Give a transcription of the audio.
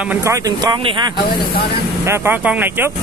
Mình coi từng con đi ha. Coi con này trước.